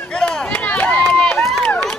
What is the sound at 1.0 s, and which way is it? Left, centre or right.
Run, centre.